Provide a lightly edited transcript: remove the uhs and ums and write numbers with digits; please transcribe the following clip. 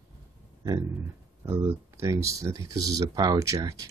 and other things. I think this is a power jack.